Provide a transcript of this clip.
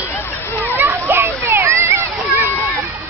Don't get there!